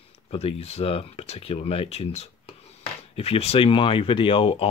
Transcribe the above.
for these particular Machins. If you've seen my video